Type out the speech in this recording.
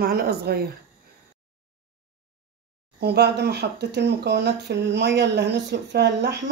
معلقه صغيرة. وبعد ما حطيت المكونات في المية اللي هنسلق فيها اللحمة.